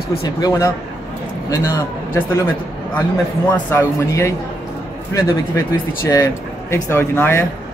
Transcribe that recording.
Excursie împreună în această lume frumoasă a României, plină de obiective turistice extraordinare.